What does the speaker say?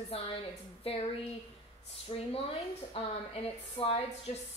Design. It's very streamlined, and it slides just